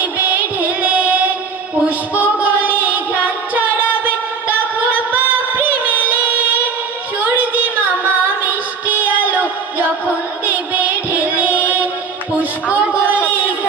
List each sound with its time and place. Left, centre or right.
0.0 s music: right
5.1 s music: right
9.0 s music: right
11.3 s music: right